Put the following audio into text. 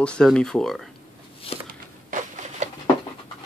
74.